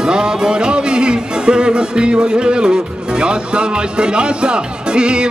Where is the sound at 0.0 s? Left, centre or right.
Centre.